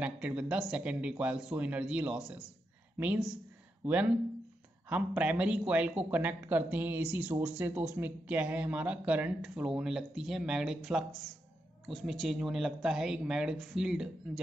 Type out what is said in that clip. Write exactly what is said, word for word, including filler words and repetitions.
Connected with the secondary coil, so energy losses. Means when हम primary coil को connect करते हैं AC source से, तो उसमें क्या है, हमारा करंट फ्लो होने लगती है, मैग्नेटिक फ्लक्स उसमें चेंज होने लगता है, एक मैग्नेटिक फील्ड।